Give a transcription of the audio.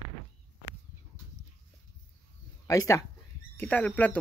Ahí está. Quita el plato.